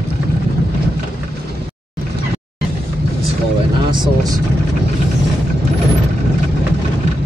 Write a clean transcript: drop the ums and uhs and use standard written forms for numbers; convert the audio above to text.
Svoj nasos.